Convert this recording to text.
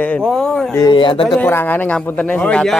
Oh, Nggih, enten kekurangane ngapuntene sing kathah.